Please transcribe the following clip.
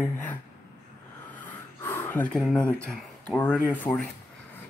Let's get another 10. We're already at 40.